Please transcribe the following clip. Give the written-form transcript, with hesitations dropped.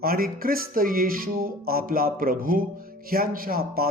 आणि ख्रिस्त येशू आपला प्रभू ह्यांच्या.